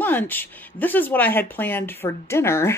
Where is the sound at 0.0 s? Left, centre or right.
Centre.